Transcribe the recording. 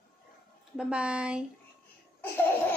Bye bye.